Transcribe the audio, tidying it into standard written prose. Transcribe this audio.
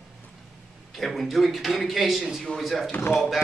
Okay, when doing communications, you always have to call back.